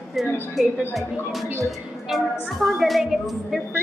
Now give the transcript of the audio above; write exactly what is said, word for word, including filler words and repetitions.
Film created by B and Q. And napakagaling. It's their first